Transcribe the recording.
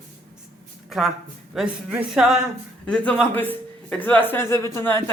Myślałem, że to ma być, jak zobaczyłem, żeby to nawet.